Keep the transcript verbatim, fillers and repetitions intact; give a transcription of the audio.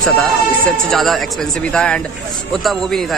अच्छा था, इससे अच्छा ज़्यादा एक्सपेंसिव भी था एंड उतना वो भी नहीं था।